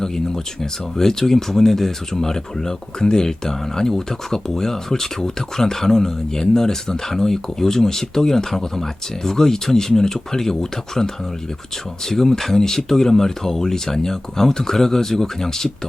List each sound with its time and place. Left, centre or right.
0.6 s speech: centre